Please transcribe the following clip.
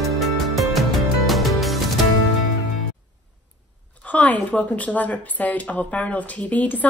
Hi, and welcome to another episode of Baranov TV Design.